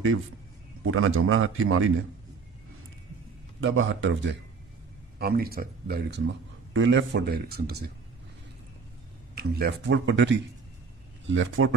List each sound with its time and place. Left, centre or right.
0.8 s a man's voice: right
3.6 s speech: right
9.3 s a man's voice: right